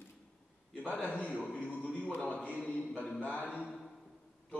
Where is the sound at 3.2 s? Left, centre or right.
Left.